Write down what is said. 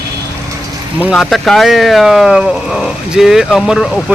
मग आता काय जे अमर.